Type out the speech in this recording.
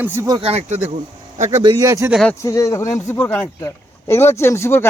MC4 connector দেখুন একটা বেরিয়ে আছে, দেখাচ্ছে যে দেখুন MC4 connector, এগুলো হচ্ছে MC4।